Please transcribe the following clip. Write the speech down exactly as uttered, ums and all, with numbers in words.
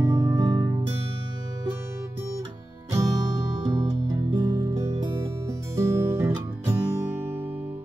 (no speech)